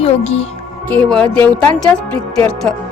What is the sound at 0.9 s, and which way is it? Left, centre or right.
Speech, centre.